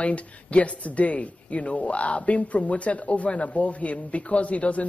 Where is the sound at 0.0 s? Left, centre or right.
Left.